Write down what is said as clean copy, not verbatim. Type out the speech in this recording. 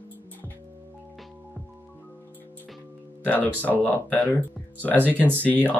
That looks a lot better. So as you can see,